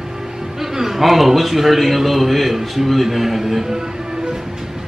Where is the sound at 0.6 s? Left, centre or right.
Centre.